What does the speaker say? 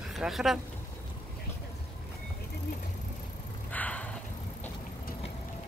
Graag gedaan.